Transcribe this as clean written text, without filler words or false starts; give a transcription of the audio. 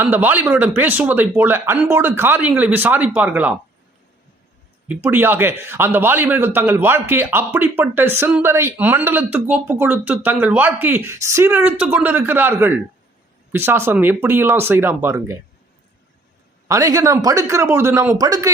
அந்த வாலிபரிடம் பேசுவதைப் போல அன்போடு காரியங்களை விசாரிப்பார்களாம். இப்படியாக அந்த வாலிபர்கள் தங்கள் வாழ்க்கையை அப்படிப்பட்ட சிந்தனை மண்டலத்துக்கு ஒப்பு கொடுத்து தங்கள் வாழ்க்கையை சீரழித்துக் கொண்டிருக்கிறார்கள். பிசாசன் எப்படியெல்லாம் செய்றான் பாருங்க. அநேக நாம் படுக்கிற பொழுது நம்ம படுக்கை.